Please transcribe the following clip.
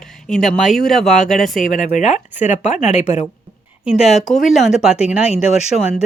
இந்த மயூர வாகன சேவன விழா சிறப்பாக நடைபெறும். இந்த கோவிலில் வந்து பார்த்திங்கன்னா இந்த வருஷம் வந்து